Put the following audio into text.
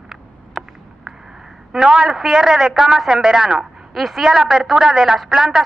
No al cierre de camas en verano y sí a la apertura de las plantas.